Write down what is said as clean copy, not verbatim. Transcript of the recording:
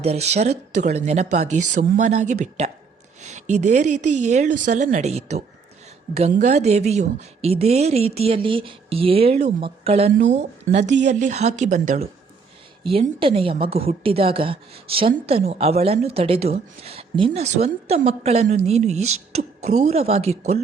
ಆದರೆ ಷರತ್ತುಗಳು ನೆನಪಾಗಿ ಸುಮ್ಮನಾಗಿ ಬಿಟ್ಟ. ಇದೇ ರೀತಿ 7 ಸಲ ನಡೆಯಿತು. ಗಂಗಾದೇವಿಯು ಇದೇ ರೀತಿಯಲ್ಲಿ 7 ಮಕ್ಕಳನ್ನೂ ನದಿಯಲ್ಲಿ ಹಾಕಿ ಬಂದಳು. 8ನೆಯ ಮಗು ಹುಟ್ಟಿದಾಗ ಶಂತನು ಅವಳನ್ನು ತಡೆದು, ನಿನ್ನ ಸ್ವಂತ ಮಕ್ಕಳನ್ನು ನೀನು ಇಷ್ಟು ಕ್ರೂರವಾಗಿ.